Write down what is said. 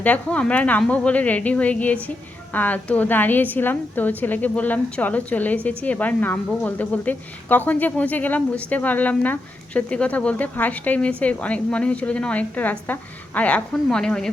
দেখো আমরা নামবো বলে রেডি হয়ে গিয়েছি, তো দাঁড়িয়েছিলাম, তো ছেলেকে বললাম চলো চলে এসেছি, এবার নামবো বলতে বলতে কখন যে পৌঁছে গেলাম বুঝতে পারলাম না। সত্যি কথা বলতে ফার্স্ট টাইম এসে অনেক মনে হয়েছিল যেন অনেকটা রাস্তা, আর এখন মনে হয়নি।